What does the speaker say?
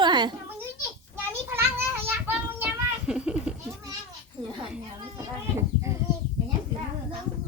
อย่ามีพลังเลยอย่าฟังอย่ามา